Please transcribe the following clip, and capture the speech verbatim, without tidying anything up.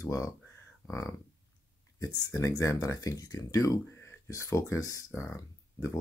Well. Um, it's an exam that I think you can do. Just focus, um, devote.